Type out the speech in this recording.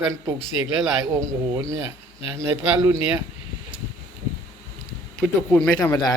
กันปลุกเสกหลายๆองค์โอ้โหเนี่ยนะในพระรุ่นนี้ พุทธคุณไม่ธรรมดา